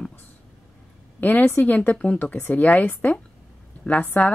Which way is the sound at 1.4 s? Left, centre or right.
Left.